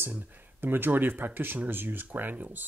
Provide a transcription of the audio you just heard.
The majority of practitioners use granules.